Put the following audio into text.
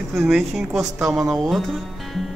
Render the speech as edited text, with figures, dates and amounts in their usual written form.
Simplesmente encostar uma na outra.